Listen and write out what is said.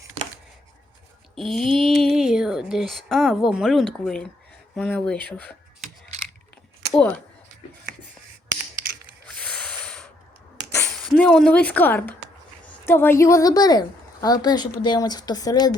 І десь. А, во, малюнок у мене вийшов. О! Неоновий скарб. Давай його заберемо. Але перше подивимось, хто всередині.